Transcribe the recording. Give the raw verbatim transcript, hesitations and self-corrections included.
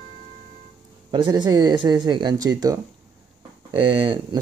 Para hacer ese, ese, ese ganchito, eh,